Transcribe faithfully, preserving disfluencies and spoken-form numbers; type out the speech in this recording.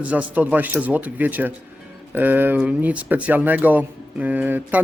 Za sto dwadzieścia złotych, wiecie, e, nic specjalnego. E, ta